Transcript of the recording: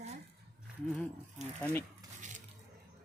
ம், தண்ணி.